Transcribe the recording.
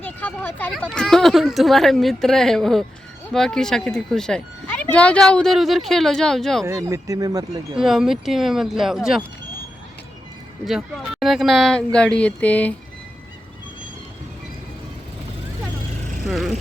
देखा बहुत सारी पपी. तुम्हारे मित्र है वो. बाकी किती खुश आहे. जाओ जाओ, उधर उधर खेलो, जाओ जाओ. ए, मिट्टी में मत लेके. जाओ, मिट्टी में मत लाओ, जाओ जाओ. ना गाडी येते.